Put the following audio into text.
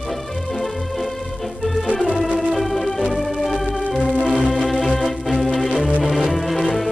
(no speech)